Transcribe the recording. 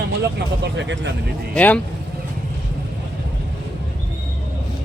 મુલકમાં ખબર છે કેટલાની લીધી. એમ.